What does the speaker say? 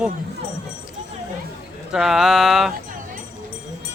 자.